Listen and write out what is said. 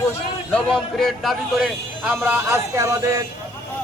নবম গ্রেড দাবি করে আমরা আজকে আমাদের।